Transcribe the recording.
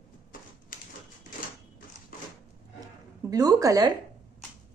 Blue color.